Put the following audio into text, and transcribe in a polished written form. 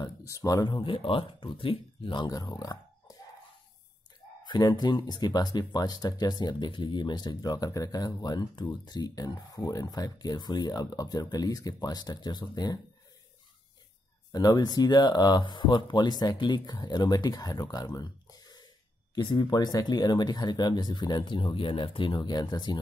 Smaller होंगे और 2,3 longer होगा। फिनेंथ्रीन, इसके पास भी 5 स्ट्रक्चर्स हैं, अब देख लीजिए मैं स्ट्रक्चर ड्रॉ करके रखा है 1 2 3 and 4 and 5। Carefully आप ऑब्जर्व कर लीजिए, इसके 5 स्ट्रक्चर्स होते हैं। Now will see the for polycyclic aromatic hydrocarbon. किसी भी polycyclic aromatic hydrocarbon जैसे फिनेंथ्रीन हो गया, नेफ्थलीन हो गया, एंथ्रासीन।